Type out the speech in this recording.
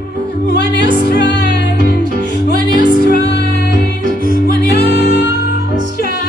When you're strange, when you're strange, when you're strange.